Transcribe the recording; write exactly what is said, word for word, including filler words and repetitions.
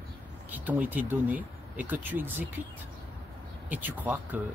qui t'ont été donnés et que tu exécutes. Et tu crois que